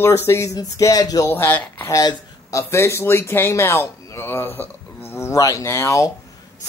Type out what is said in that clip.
Season schedule has officially came out right now.